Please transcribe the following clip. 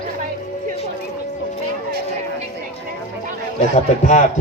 นะครับเป็นภาพ